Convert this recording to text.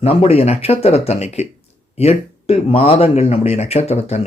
நம்முடைய நட்சத்திரத்தன்னைக்கு 8 மாதங்கள் நம்முடைய நட்சத்திரத்தன்னைக்கு.